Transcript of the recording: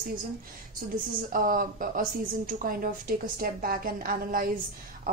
Season. So this is a season to kind of take a step back and analyze.